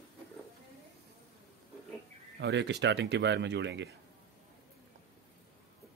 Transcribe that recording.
और एक स्टार्टिंग के वायर में जोड़ेंगे।